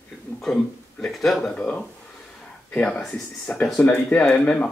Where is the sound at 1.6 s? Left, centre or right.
Centre.